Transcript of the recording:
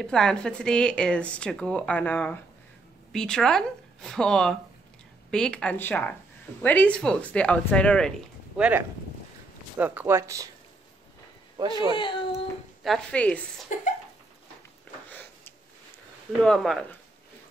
The plan for today is to go on a beach run for Bake and Shan. Where these folks? They're outside already. Where them? Look, watch. Watch one. That face. Normal.